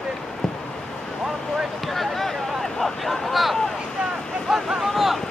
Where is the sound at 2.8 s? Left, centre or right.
Centre.